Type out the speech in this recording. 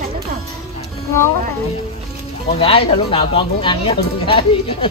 Ngon quá. Con gái sao lúc nào con cũng ăn nhá con gái.